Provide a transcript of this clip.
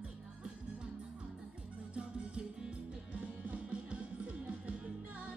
ไม่ชอบจริง ใครต้องไปนั่งเสียใจถึงนาน